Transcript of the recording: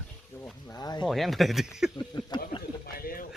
เดี๋ยวบอกทั้งหลาย โอ้แห้งเลยดิ มันถือกฎหมายแล้ว